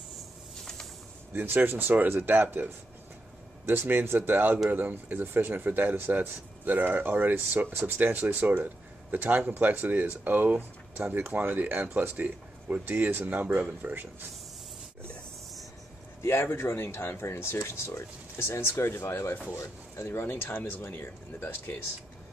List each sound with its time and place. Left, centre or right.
0.6 s a sound: centre
1.3 s speech: right
3.6 s speech: right
16.2 s speech: left
20.1 s speech: left